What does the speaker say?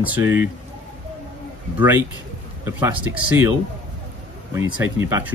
To break the plastic seal when you're taking your battery.